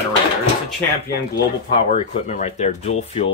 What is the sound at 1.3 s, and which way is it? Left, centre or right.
Speech, centre.